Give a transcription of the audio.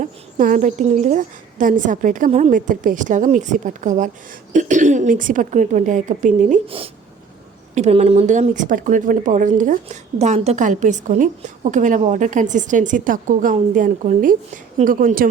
నానబెట్టింది ఉంది కదా, దాన్ని సపరేట్గా మనం మెత్తటి పేస్ట్ లాగా మిక్సీ పట్టుకోవాలి. మిక్సీ పట్టుకున్నటువంటి ఆ యొక్క పిండిని ఇప్పుడు మనం ముందుగా మిక్సీ పట్టుకున్నటువంటి పౌడర్ ఉందిగా, దాంతో కలిపేసుకొని, ఒకవేళ వాటర్ కన్సిస్టెన్సీ తక్కువగా ఉంది అనుకోండి, ఇంకా కొంచెం.